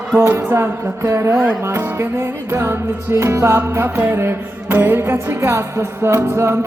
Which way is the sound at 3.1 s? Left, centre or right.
Right.